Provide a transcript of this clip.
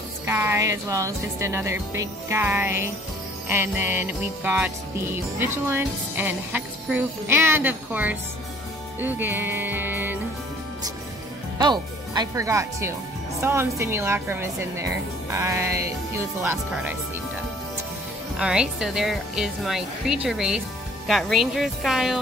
Guy, as well as just another big guy. And then we've got the Vigilance and Hexproof, and of course, Ugin. Oh, I forgot to. Solemn Simulacrum is in there. He was the last card I sleeved up. Alright, so there is my creature base. Got Ranger's Guile.